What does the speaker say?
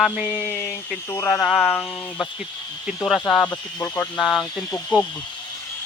Aming pintura sa basketball court ng Team Kugkog.